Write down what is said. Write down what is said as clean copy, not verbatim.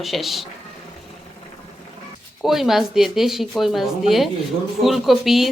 শেষ। কই মাছ দিয়ে, দেশি কই মাছ দিয়ে ফুলকপি,